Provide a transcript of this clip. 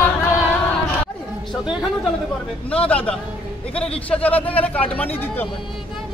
রিক্সা তো এখানেও চালাতে পারবে। না দাদা, এখানে রিক্সা চালাতে গেলে কাটমানি দিতে হয়।